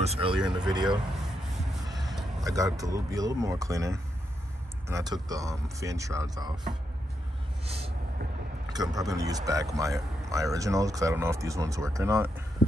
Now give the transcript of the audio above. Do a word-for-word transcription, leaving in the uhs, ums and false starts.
Earlier in the video, I got it to little, be a little more cleaner, and I took the um, fan shrouds off. I'm probably gonna use back my, my originals because I don't know if these ones work or not.